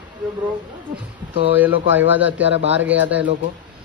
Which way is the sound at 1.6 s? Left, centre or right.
Centre.